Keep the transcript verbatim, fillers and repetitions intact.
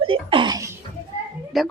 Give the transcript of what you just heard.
এটা।